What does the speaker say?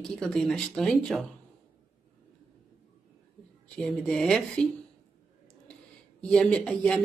Aqui que eu tenho na estante, ó. De MDF. E a